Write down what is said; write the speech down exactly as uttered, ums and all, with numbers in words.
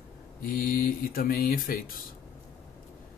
E, e também efeitos.